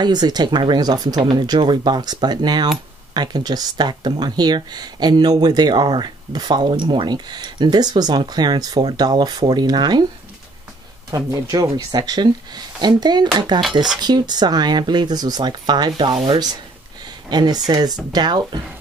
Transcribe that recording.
I usually take my rings off and throw them in a jewelry box, but now I can just stack them on here and know where they are the following morning. And this was on clearance for $1.49 from the jewelry section. And then I got this cute sign. I believe this was like $5. And it says, "Doubt